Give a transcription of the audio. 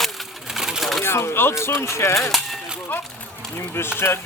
Odsuń się! Nim wyszczeli.